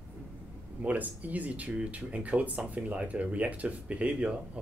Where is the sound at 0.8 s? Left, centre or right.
Right.